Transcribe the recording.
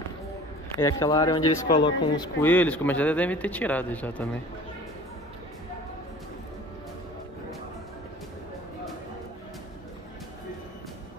É aquela área onde eles colocam os coelhos, mas já devem ter tirado já também.